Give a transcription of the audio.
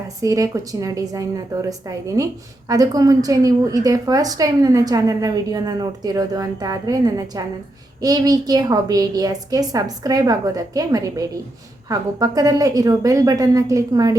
ಸೀರೆ ಕುಚ್ಚಿನ ಡಿಸೈನ್ನ ತೋರಿಸ್ತಾ ಇದ್ದೀನಿ. ಅದಕ್ಕೂ ಮುಂಚೆ ನೀವು ಇದೇ ಫಸ್ಟ್ ಟೈಮ್ ನನ್ನ ಚಾನಲ್ನ ವಿಡಿಯೋನ ನೋಡ್ತಿರೋದು ಅಂತ ಆದರೆ ನನ್ನ channel AVK hobby ಐಡಿಯಾಸ್ಗೆ subscribe ಆಗೋದಕ್ಕೆ ಮರಿಬೇಡಿ ಹಾಗೂ ಪಕ್ಕದಲ್ಲೇ ಇರೋ ಬೆಲ್ ಬಟನ್ನ ಕ್ಲಿಕ್ ಮಾಡಿ.